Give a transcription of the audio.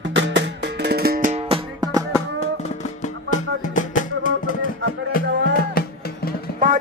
श्रीकांत भाऊ, अमरनाथ भाऊ, तुम्ही आकड्या जावा.